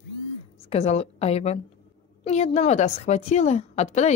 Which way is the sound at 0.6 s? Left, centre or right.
Left.